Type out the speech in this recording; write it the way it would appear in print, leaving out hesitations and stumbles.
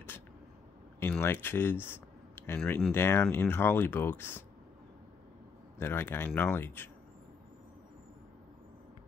In lectures and written down in holy books that I gained knowledge.